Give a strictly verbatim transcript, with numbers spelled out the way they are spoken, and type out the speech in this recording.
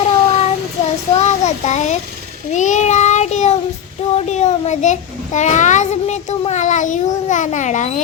सर्वांचं स्वागत आहे वीर आर स्टुडिओमध्ये. तर आज मी तुम्हाला घेऊन जाणार आहे.